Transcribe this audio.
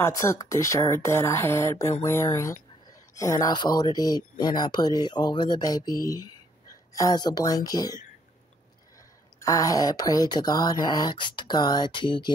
I took the shirt that I had been wearing and I folded it and I put it over the baby as a blanket. I had prayed to God and asked God to give.